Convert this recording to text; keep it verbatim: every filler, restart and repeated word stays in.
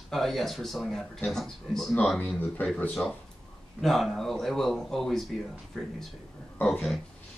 Uh, yes, we're selling advertising space. No, I mean the paper itself? No, no, it will always be a free newspaper. Okay.